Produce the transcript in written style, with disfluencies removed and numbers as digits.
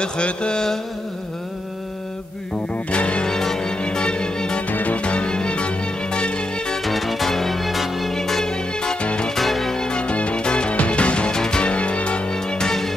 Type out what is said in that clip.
ხეტები.